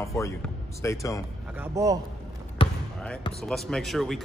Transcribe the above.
For you. Stay tuned. I got ball. All right, so let's make sure we